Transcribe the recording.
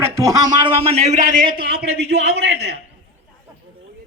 ટોહા મારવામાં નેવરા રહે તો આપણે બીજું આવડે ને.